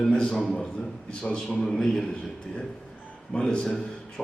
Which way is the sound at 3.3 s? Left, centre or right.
Centre.